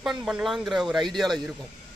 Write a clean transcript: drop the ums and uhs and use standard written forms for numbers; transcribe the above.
பண்ணலாங்கிற ஒரு ஐடியாவில் இருக்கும்.